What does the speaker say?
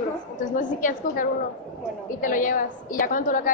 Entonces no sé si quieres coger uno. Bueno. Y te lo llevas. Y ya cuando tú lo acabes.